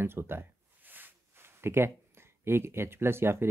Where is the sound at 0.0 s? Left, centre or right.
Right.